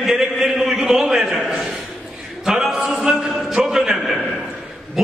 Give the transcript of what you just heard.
Gereklerine uygun olmayacaktır. Tarafsızlık çok önemli.